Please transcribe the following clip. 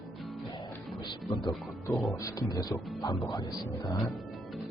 네, 또 10분 덮고 또 식힘 계속 반복하겠습니다.